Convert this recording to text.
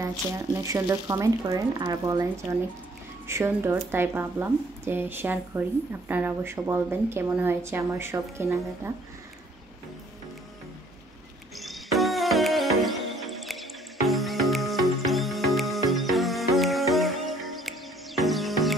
আছে, অনেক সুন্দর কমেন্ট করেন আর বলেন যে অনেক সুন্দর, তাই ভাবলাম যে শেয়ার করি। আপনারা অবশ্য বলবেন কেমন হয়েছে আমার সব কেনাকাটা।